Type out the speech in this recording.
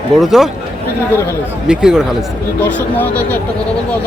গরু তো বিক্রি করে ফেলেছে। বিক্রি করে ফেলেছে। কিন্তু দর্শক মহোদয়কে একটা কথা বলবো।